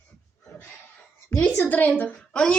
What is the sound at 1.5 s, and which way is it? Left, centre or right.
Speech, left.